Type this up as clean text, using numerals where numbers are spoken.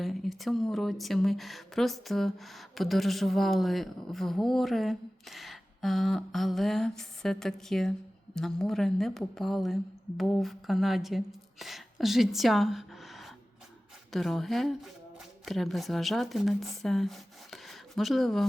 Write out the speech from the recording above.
І в цьому році ми просто подорожували в гори, але все-таки на море не попали, бо в Канаді життя дороге, треба зважати на це. Можливо,